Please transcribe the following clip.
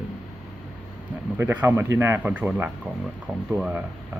นะมันก็จะเข้ามาที่หน้า control หลักของตัว